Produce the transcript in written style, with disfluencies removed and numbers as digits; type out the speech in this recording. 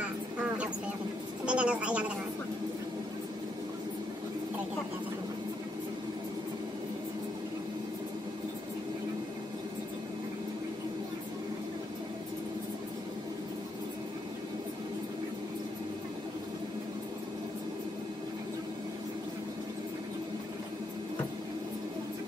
Åh, jo, selvfølgelig, okay. Så den der ned, og alle de andre den vej. Kan du ikke, ja, ja.